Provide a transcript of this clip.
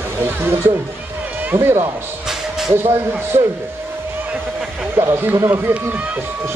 Race 74. Nog meer dames. Race 75. Ja, daar zien we nummer 14. Dat is